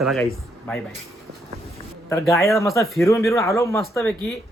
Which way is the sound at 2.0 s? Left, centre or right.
Centre.